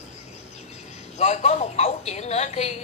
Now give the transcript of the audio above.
Rồi có một mẫu chuyện nữa khi.